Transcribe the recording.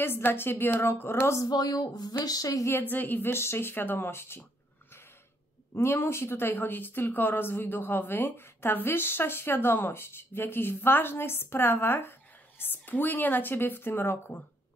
Jest dla Ciebie rok rozwoju wyższej wiedzy i wyższej świadomości. Nie musi tutaj chodzić tylko o rozwój duchowy. Ta wyższa świadomość w jakichś ważnych sprawach spłynie na Ciebie w tym roku.